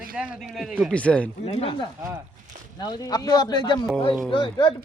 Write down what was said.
একটু পিছাইন। আপনি।